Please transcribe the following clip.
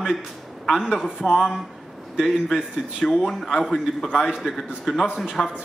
Damit andere Formen der Investition, auch in dem Bereich des Genossenschafts.